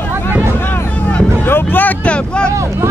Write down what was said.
Yo, block that, block that.